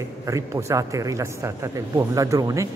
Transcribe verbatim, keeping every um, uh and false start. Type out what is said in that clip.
Riposata e rilassata del buon ladrone.